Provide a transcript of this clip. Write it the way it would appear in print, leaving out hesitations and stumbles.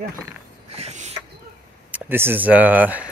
This is